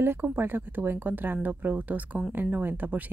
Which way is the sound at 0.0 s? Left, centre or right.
Right.